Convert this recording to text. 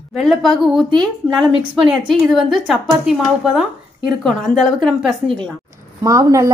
வெள்ளைப்பாகு ஊற்றி நல்லா மிக்ஸ் பண்ணியாச்சு. இது வந்து சப்பாத்தி மாவு பதம் இருக்கணும், அந்த அளவுக்கு நம்ம பிசைஞ்சிக்கலாம். மாவு நல்லா.